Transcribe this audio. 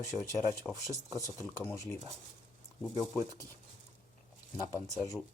Się ocierać o wszystko, co tylko możliwe. Gubią płytki na pancerzu.